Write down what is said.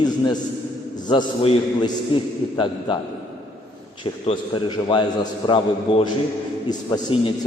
Бізнес, за своїх близьких і так далі. Чи хтось переживає за справи Божі і спасіння.